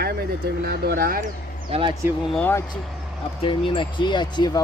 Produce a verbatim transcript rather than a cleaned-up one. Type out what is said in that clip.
Arma em determinado horário, ela ativa um lote, termina aqui, ativa.